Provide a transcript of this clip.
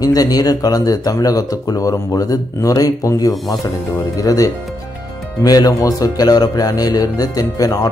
இந்த நீர் கலந்து தமிழகத்துக்குள் வரும் பொழுது நுரை பொங்கி மாசடைந்து வருகிறது. மேலும் ஓசூர் கெலவரப்பள்ளி அணையிலிருந்து தென்பெண்.